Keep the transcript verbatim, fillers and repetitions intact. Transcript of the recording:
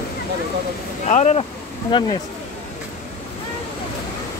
আরে গান।